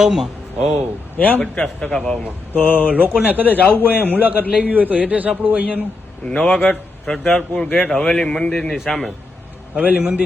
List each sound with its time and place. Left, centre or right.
0.0 s speech: centre
1.2 s a man's voice: left
1.5 s a man's voice: centre
2.5 s a man's voice: left
2.8 s a man's voice: right
3.5 s a man's voice: left
4.0 s a man's voice: right
6.2 s a man's voice: centre
6.7 s a man's voice: centre
8.7 s a man's voice: centre
9.7 s a man's voice: right